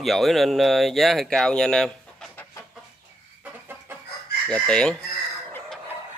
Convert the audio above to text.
Giỏi nên giá hơi cao nha anh em. Gà tiễn.